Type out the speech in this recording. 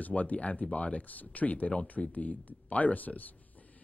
What the antibiotics treat. They don't treat the viruses.